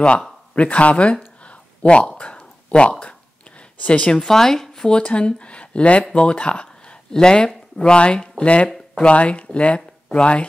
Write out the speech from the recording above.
Rock, recover, walk, walk. Section 5, full turn, left volta, left, right, left, right, left, right.